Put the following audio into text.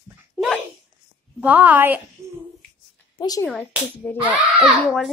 You know what? Bye. Make sure you like this video if you want.